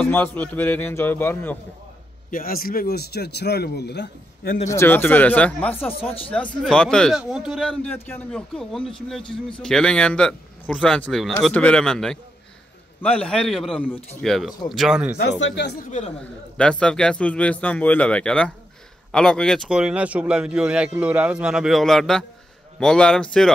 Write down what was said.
Oz o'tib beradigan joyi bormi, yo'qmi? Ya Asilbek o'zicha chiroyli bo'ldi-da. Endi men Chicha o'tib berasiz, maqsad sotish Asilbek. Sotish. 14,5 deyotganim yo'q-ku. 13 million 300 ming so'm. Keling endi xursandchilik bilan o'tib beraman deng. Mayli, xayriga biror nima o'tkazib. Gap yo'q. Joningiz sog' bo'lsin. Dastavkasini qilib beraman. Dastavkasi O'zbekiston bo'ylab akalar. Aloqaga chiqaveringlar, shu bilan videoni yakunlayveramiz. Mana bu yoqlarda mollarimiz serob.